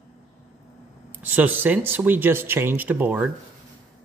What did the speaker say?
So since we just changed the board,